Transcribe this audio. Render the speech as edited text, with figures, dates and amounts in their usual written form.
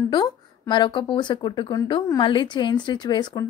మరొక పూస కుట్టుకుంటూ మళ్ళీ చైన్ స్టిచ్ వేసుకుంటూ.